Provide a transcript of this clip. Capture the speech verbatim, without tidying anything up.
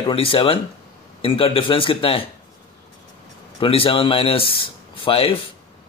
Twenty seven, इनका difference कितना है? Twenty seven minus five.